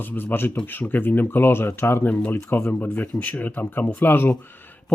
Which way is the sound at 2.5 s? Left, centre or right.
Left.